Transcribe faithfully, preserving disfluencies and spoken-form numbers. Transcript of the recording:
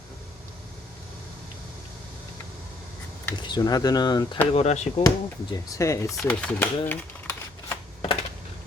기존 하드는 탈거를 하시고 이제 새 에스에스디를.